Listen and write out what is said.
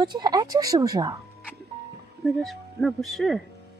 这哎，这是不是啊？那个是，那不是。